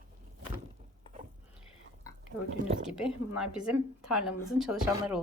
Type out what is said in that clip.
Gördüğünüz gibi bunlar bizim tarlamızın çalışanları.